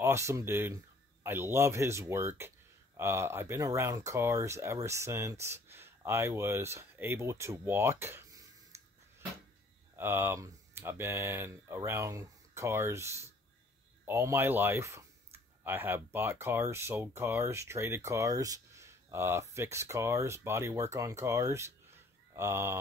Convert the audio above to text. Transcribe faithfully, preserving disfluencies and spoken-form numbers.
Awesome dude. I love his work. Uh, I've been around cars ever since I was able to walk. Um, I've been around cars all my life. I have bought cars, sold cars, traded cars, uh, fixed cars, body work on cars. Um,